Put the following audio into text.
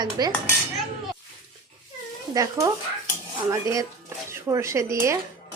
লাগবে। দেখো আমাদের সর্ষে দিয়ে।